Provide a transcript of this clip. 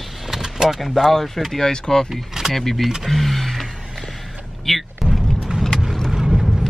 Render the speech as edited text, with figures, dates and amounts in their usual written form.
Fucking $1.50 iced coffee. Can't be beat. Yeah.